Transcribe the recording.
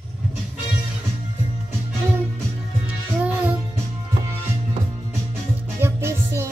Yo piscina.